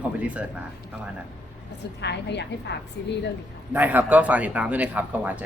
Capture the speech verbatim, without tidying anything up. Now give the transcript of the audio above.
ผมไป research มาประมาณนั้น สุดท้ายค่ะอยากให้ฝากซีรีส์เรื่องนี้ค่ะ ได้ครับ ก็ฝากติดตามด้วยนะครับกวาดใจ